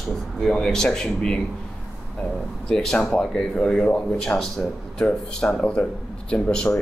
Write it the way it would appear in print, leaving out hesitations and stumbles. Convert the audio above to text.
With the only exception being the example I gave earlier on, which has the turf stand of the timber, sorry,